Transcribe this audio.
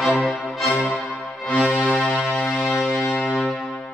(no speech)